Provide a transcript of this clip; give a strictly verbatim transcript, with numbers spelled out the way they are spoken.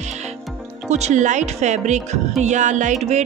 कुछ light fabric या light weight.